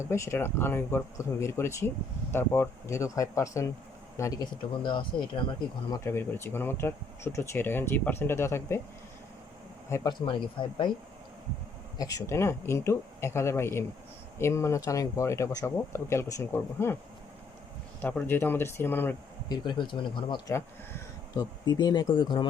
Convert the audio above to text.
থাকবে সেটার আণবিক ভর প্রথমে বের করেছি। তারপর যেহেতু 5% নাইট্রিক অ্যাসিড দ্রবণ দেওয়া আছে, এটার আমরা কি ঘনমাত্রা বের করেছি। ঘনমাত্রার সূত্র হচ্ছে এটা, এখানে যে পার্সেন্টটা দেওয়া থাকবে 5% মানে কি 5/100, তাই না, into 1000/M, M মানে হচ্ছে আণবিক ভর, এটা বসাবো, তারপর ক্যালকুলেশন করবো। হ্যাঁ, তারপর যেহেতু আমাদের সির মান আমরা বের করে ফেলছি মানে ঘনমাত্রা, তো পিপিএম এককে ঘনমাত্রা।